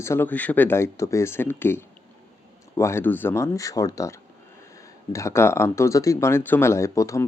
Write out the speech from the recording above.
পরিচালক হিসেবে দায়িত্ব পেয়েছেন কে? ওয়াহেদুজ্জামান সর্দার। ঢাকা আন্তর্জাতিক বাণিজ্য মেলায় প্রথম